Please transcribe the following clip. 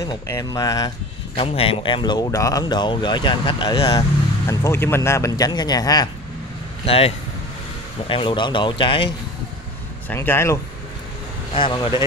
Một em đóng hàng một em lựu đỏ Ấn Độ gửi cho anh khách ở thành phố Hồ Chí Minh, Bình Chánh cả nhà ha. Đây, một em lựu đỏ Ấn Độ trái sẵn trái luôn. Mọi người để ý.